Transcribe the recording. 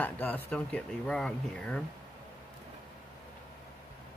Dust, don't get me wrong here.